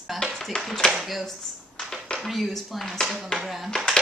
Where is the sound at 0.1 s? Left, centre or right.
Centre.